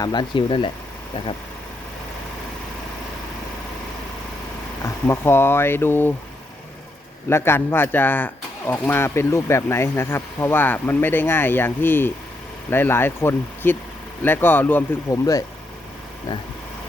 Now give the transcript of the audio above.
3 ล้านคิวนั่นแหละนะครับ มาคอยดู แล้วกันว่าจะออกมาเป็นรูปแบบไหนนะครับ เพราะว่ามันไม่ได้ง่ายอย่างที่ หลายๆ คนคิดและก็รวมถึงผมด้วย นะ